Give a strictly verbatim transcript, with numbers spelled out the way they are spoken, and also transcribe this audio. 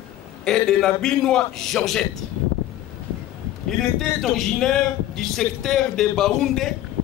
Et de Nabinoa Georgette. Il était originaire du secteur de Baoundé.